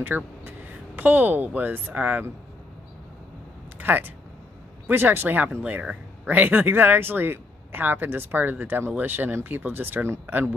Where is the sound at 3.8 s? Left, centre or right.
Right.